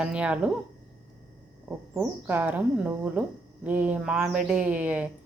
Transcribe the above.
ధనియాలు, ఉప్పు, కారం, నువ్వులు, మామిడి.